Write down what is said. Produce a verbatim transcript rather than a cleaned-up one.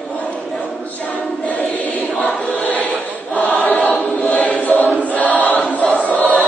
Tràn đầy hoa tươi và lòng người rộn ràng gió xuân.